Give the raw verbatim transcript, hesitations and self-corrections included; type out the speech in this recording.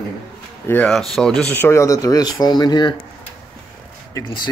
Yeah, so just to show y'all that there is foam in here, you can see.